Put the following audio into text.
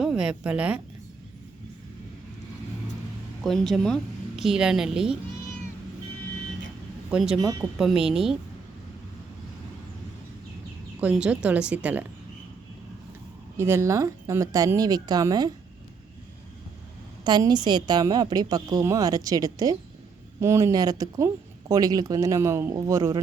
வேப்பலை, கொஞ்சமாக கீழாநெல்லி, கொஞ்சமாக குப்பைமேனி, கொஞ்சம் துளசி தழை. இதெல்லாம் நம்ம தண்ணி வைக்காமல், தண்ணி சேர்த்தாம அப்படியே பக்குவமாக அரைச்சி எடுத்து 3 நேரத்துக்கும் கோழிகளுக்கு வந்து நம்ம ஒவ்வொரு.